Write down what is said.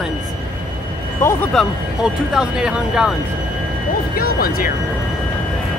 Both of them hold 2,800 gallons. Both yellow ones here.